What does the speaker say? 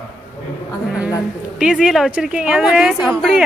அதுவும் நல்லா இருக்குது. டிசியில் வச்சுருக்கீங்க அது? அப்படியா?